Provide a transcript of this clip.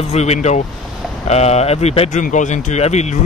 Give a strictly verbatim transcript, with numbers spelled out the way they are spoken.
Every window, uh, every bedroom goes into every room.